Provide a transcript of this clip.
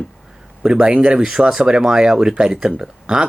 ഒരു ഭയങ്കര വിശ്വാസപരമായ ഒരു കരുത്തുണ്ട്. ആ